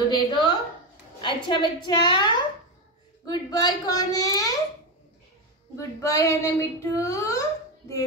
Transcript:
दे दो। अच्छा बच्चा, गुड बॉय कौन है? गुड बॉय है ना मिट्टू? दे।